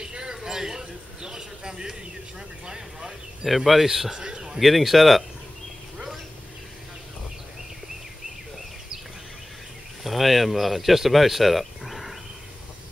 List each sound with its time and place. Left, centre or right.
0.0 s a sound: centre
2.6 s vehicle: centre
3.4 s a man's voice: centre
4.5 s speech: centre
10.0 s speech: centre